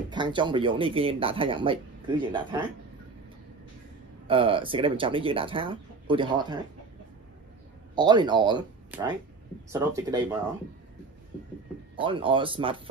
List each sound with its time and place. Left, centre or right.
0.1 s speech: centre
4.3 s speech: centre
7.9 s speech: centre
12.0 s speech: centre